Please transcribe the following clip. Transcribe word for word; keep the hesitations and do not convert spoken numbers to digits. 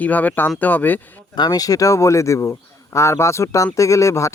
কিভাবে টানতে হবে আমি সেটাও বলে দেব। আর বাছুর টানতে গেলে ভাটি।